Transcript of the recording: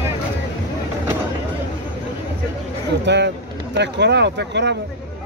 Está escorado, está escorado.